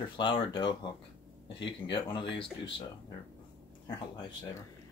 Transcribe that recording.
Flour dough hook. If you can get one of these, do so. They're a lifesaver.